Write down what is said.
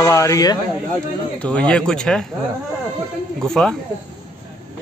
हवा आ रही है। तो ये कुछ है गुफा।